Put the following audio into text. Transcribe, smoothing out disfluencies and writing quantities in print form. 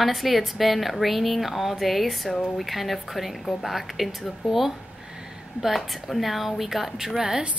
Honestly, it's been raining all day, so we kind of couldn't go back into the pool. But now we got dressed.